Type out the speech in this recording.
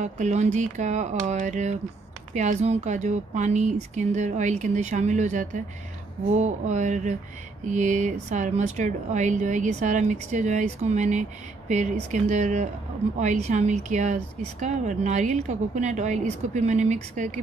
कलौंजी का और प्याज़ों का जो पानी इसके अंदर ऑयल के अंदर शामिल हो जाता है वो, और ये सारा मस्टर्ड ऑयल जो है, ये सारा मिक्सचर जो है इसको मैंने फिर इसके अंदर ऑयल शामिल किया, इसका नारियल का कोकोनट ऑयल, इसको फिर मैंने मिक्स करके।